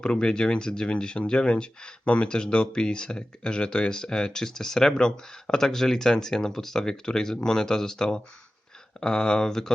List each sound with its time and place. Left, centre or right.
0.0 s speech: centre